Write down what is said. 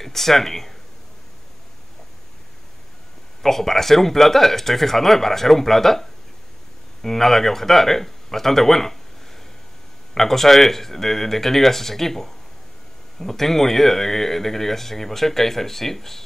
Chani. Ojo, para ser un plata, estoy fijándome, para ser un plata, nada que objetar, ¿eh? Bastante bueno. La cosa es, ¿de qué liga es ese equipo? No tengo ni idea de qué liga es ese equipo. ¿Es el Kaiser Chiefs?